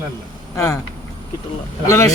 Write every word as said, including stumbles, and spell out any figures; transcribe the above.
ആ. കിട്ടില്ല. അല്ല.